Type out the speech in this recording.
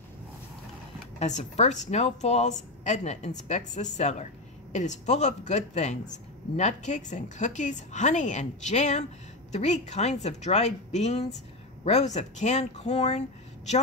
As the first snow falls, Edna inspects the cellar. It is full of good things: nutcakes and cookies, honey and jam, 3 kinds of dried beans, rows of canned corn,